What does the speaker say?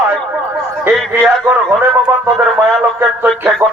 এই বিহাগর ঘরে বাবা তোদের মায়া লোকের চোখে।